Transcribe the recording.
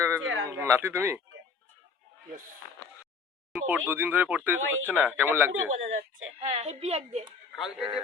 নাতি তুমি? দুদিন ধরে পড়তে হচ্ছে না, কেমন লাগছে? বোঝা যাচ্ছে। হ্যাঁ।